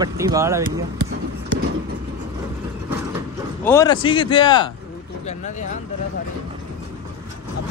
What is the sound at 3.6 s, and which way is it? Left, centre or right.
Speech, centre.